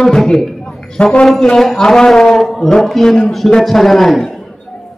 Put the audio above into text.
থেকে সকলকে আবারও রক্তিম শুভেচ্ছা জানাই।